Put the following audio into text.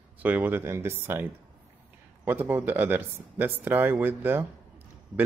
So you put it in this side. What about the others? Let's try with the